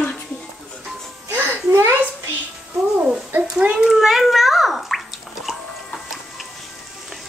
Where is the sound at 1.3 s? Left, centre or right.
Right.